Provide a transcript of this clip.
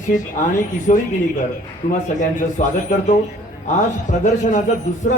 आणि किशोरी किणीकर तुम्हा सगळ्यांचं स्वागत करतो. आज प्रदर्शनाचा दुसरा.